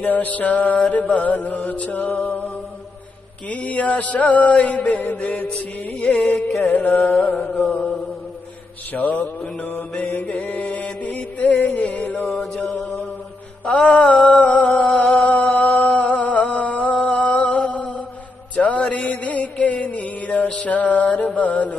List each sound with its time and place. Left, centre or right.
0.0 s music: left
3.4 s mantra: left
6.8 s music: left
7.5 s mantra: centre
8.9 s music: left
10.3 s mantra: left
11.1 s music: left
13.8 s mantra: left
14.5 s music: left
15.5 s a sound: left
17.0 s music: left
20.6 s mantra: left
21.4 s a sound: left